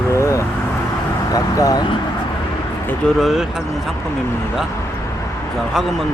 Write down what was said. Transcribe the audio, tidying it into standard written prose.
약간 개조를 한 상품입니다. 자, 화구문.